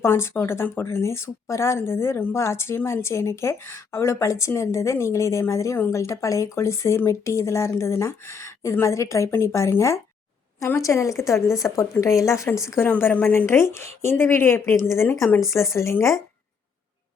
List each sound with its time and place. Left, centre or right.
0.0 s speech: left
12.5 s a woman's voice: centre
12.8 s a woman's voice: left